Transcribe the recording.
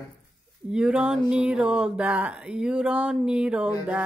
You don't need all that. You don't need all that.